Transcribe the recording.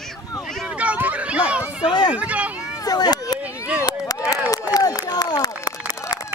Kick it in the goal, kick it in the goal. Still in. Still in. Good job.